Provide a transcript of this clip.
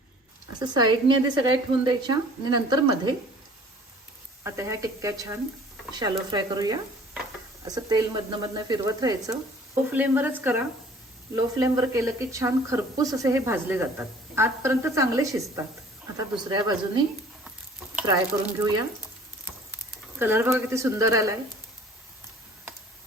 असं साईडने आधी सगळ्या ठेवून द्यायच्या आणि नंतर मध्ये. आता ह्या टिक्क्या छान शॅलो फ्राय करूया. असं तेल मधनं मधनं फिरवत राहायचं. लो फ्लेमवरच करा. लो फ्लेमवर केलं की छान खरपूस असे हे भाजले जातात, आतपर्यंत चांगले शिजतात. आता दुसऱ्या बाजूने फ्राय करून घेऊया. कलर बघा किती सुंदर आलाय.